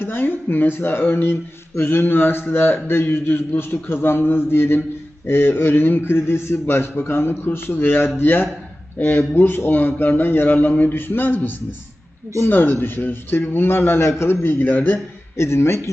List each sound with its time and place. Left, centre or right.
0.0 s speech: left
14.4 s speech: left
15.4 s speech: left